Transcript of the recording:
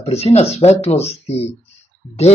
Brzina svetlosti d.